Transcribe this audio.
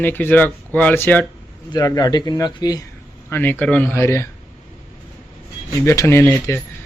નાખ્યું જરાક વાળ છે, જરાક દાઢી કરી નાખવી, આને કરવાનું હારે. એ બેઠો ને એને તે.